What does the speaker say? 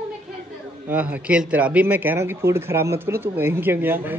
हाँ हाँ खेलते रहो। अभी मैं कह रहा हूँ कि फूड खराब मत करो, तू वहीं क्यों गया?